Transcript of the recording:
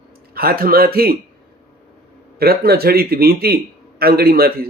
હાથમાંથી રત્ન જડિત વીંટી, આંગળીમાંથી.